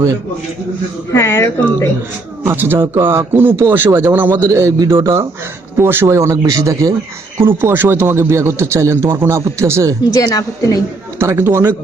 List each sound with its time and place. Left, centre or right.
1.1 s speech: left
2.4 s a man's voice: right
7.3 s a man's voice: right
10.1 s a woman's voice: left
11.2 s a man's voice: right